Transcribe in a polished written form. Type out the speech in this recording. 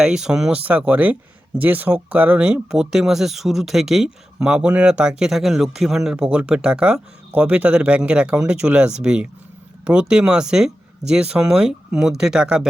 সমস্যা করে, যে সব কারণে প্রত্যেক মাসের শুরু থেকেই মা বোনেরা তাকিয়ে থাকেন লক্ষ্মী ভাণ্ডার প্রকল্পের টাকা কবে তাদের ব্যাংকের অ্যাকাউন্টে চলে আসবে। প্রতি মাসে যে সময় মধ্যে টাকা।